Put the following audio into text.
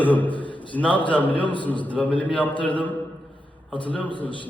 Şimdi ne yapacağım biliyor musunuz? Dramelimi yaptırdım. Hatırlıyor musunuz? Şimdi?